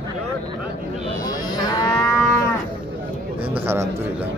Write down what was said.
Endi qarab turinglar.